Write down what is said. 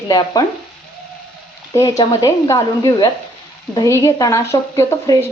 आपण ते ह्याच्यामध्ये घालून घेऊयात. दही घेताना शक्यतो फ्रेश.